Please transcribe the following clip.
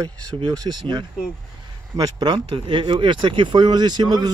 Subiu, sim senhor. Muito pouco. Mas pronto, este aqui foi uns em cima dos